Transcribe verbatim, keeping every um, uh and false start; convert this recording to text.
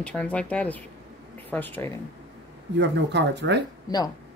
Turns like that is frustrating. You have no cards, right? No.